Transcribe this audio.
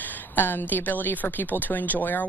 The ability for people to enjoy our